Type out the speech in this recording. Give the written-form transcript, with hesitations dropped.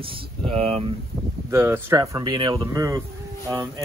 The strap from being able to move.